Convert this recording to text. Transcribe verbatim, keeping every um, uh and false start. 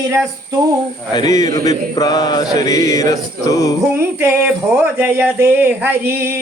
രസ്തു. ഹരിർവിപ്രാ ശരീരസ്ഥു. ഭുങ്ക്തേ ഭോജയതേ Hari.